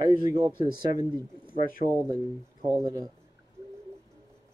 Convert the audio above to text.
I usually go up to the 70 threshold and call it a.